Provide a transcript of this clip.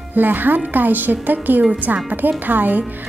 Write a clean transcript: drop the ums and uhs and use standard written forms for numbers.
ແລະ ຮ້ານໄກ່ເຊສເຕີກິວຈາກປະເທດໄທ.